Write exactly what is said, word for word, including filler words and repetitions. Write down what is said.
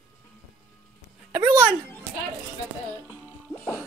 Everyone! I got it. I got that.